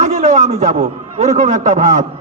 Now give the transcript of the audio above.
গেলেও আমি যাব, এরকম একটা ভাব।